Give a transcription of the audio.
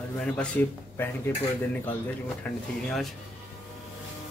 आज मैंने बस ये पहन के पूरा दिन निकाल दिया क्योंकि ठंड थी नहीं आज।